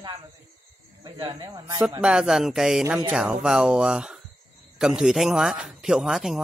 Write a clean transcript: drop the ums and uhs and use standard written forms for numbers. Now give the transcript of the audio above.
Xuất 3 dàn cày 5 chảo vào Cẩm Thủy Thanh Hóa, Thiệu Hóa Thanh Hóa.